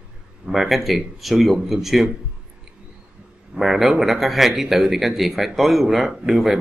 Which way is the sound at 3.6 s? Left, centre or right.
Centre.